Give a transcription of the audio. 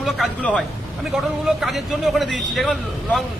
কাজগুলো হয়, আমি গঠনমূলক কাজের জন্য ওখানে দিয়েছি, যেখানে লং।